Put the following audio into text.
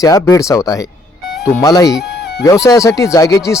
भेडसावत आहे. तुम्हालाही व्यवसायासाठी जागेची.